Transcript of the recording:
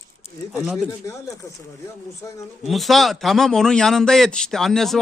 İyi de Anladım. şeyle ne alakası var ya? Musa'yla Musa tamam onun yanında yetişti. Annesi.